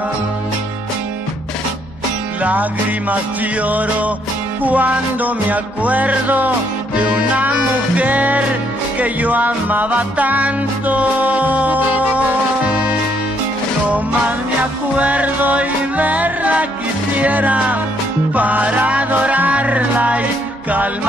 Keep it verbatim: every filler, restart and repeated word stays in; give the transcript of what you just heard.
Lágrimas lloro cuando me acuerdo de una mujer que yo amaba tanto. No más me acuerdo y verla quisiera para adorarla y calmar.